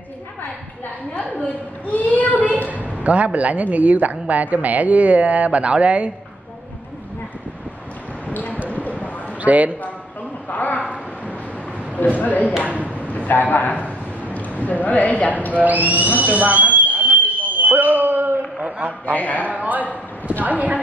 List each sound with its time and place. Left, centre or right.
1.1 s a sound: left
2.7 s speech: right
8.3 s basketball bounce: left
9.4 s a man's voice: right
10.5 s a man's voice: left
12.0 s a man's voice: left
15.5 s speech: right
17.2 s a sound: right
18.6 s a sound: right
19.0 s a man's voice: left
19.5 s a man's voice: right